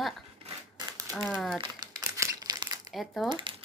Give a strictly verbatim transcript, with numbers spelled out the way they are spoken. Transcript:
At eto.